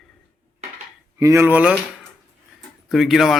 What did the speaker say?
কিঞ্জল বলো, তুমি কিরম?